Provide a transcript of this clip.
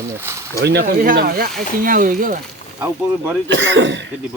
ધોઈ નાખો ને. આ ઉપર ભરી તો ચાલે. કેટલી?